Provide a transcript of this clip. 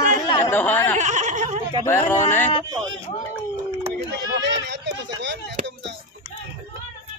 Kaduha na. Pero na eh.